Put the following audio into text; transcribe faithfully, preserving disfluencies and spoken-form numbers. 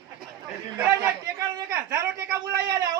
અરે ટેકા ટેકા હજારો ટેકા બોલાવી આલે.